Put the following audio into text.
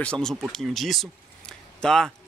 Conversamos um pouquinho disso, tá?